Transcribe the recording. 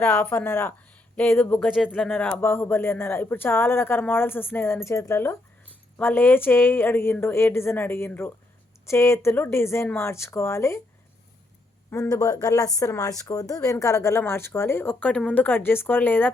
Half అన్నారా, లేదు బుగ్గ చేతులు అన్నారా, బాహుబలి అన్నారా. ఇప్పుడు చాలా రకాల మోడల్స్ వస్తున్నాయి కదండి చేతులలో. వాళ్ళు ఏ చేయి అడిగిండ్రు, ఏ డిజైన్ అడిగిండ్రు, చేతులు డిజైన్ మార్చుకోవాలి. ముందు గల్ల అస్సలు మార్చుకోవద్దు, వెనకాల గల్ల మార్చుకోవాలి. ఒక్కటి ముందు కట్ చేసుకోవాలి, లేదా.